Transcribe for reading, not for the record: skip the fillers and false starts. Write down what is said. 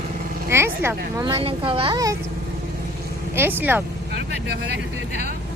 હે શ્લોક, મમ્માને ખવાવે છે એ શ્લોક.